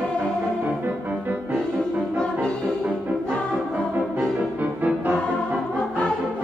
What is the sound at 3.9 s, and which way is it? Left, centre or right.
Music, right.